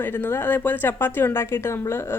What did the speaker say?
വരുന്നത്. അതേപോലെ ചപ്പാത്തി ഉണ്ടാക്കിയിട്ട് നമ്മൾ